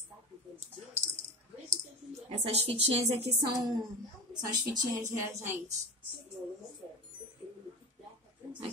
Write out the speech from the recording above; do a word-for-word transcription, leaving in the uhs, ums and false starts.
Essas fitinhas aqui são, são as fitinhas reagentes.